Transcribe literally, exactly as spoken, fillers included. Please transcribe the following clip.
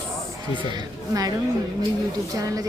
చూసాను. మేడం, మీ యూట్యూబ్ ఛానల్లో.